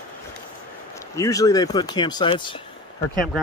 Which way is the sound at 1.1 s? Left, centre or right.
Centre.